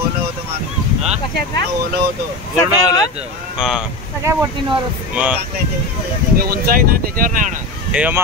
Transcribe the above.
ओलं होतं माणूस. हा? कशात ना? ओलं होतो. पूर्ण ओलं होतं. हा. सगळ्या बोटींवर. मग ते उंच आहे ना, त्याच्यावर नाही होणार. हे.